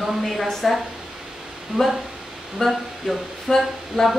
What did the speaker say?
Non me rasa v, v, yo, f, labu.